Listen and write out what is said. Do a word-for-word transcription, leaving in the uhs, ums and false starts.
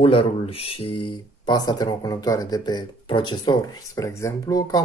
Coolerul și pasta termoconductoare de pe procesor, spre exemplu, cam.